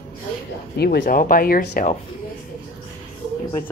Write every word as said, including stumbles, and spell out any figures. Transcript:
You was all by yourself. You was.